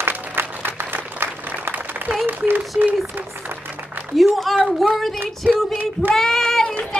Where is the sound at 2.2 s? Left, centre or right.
Right.